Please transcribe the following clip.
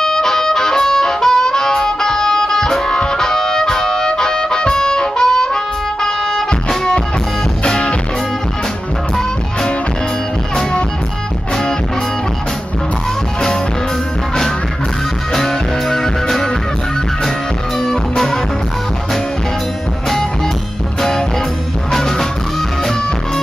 (no speech)